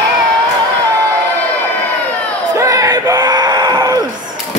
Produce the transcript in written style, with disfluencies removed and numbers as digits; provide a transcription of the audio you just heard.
Sabres!